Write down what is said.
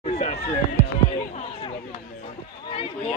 Faster in LA and see everything there.